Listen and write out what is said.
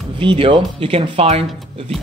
video, you can find the